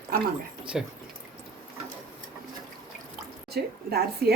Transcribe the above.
ஆமாங்க. சரி. இந்த அரிசியை.